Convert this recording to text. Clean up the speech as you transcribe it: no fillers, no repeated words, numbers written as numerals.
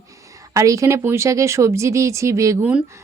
আর এইখানে পুঁই শাকের সবজি দিয়েছি বেগুন।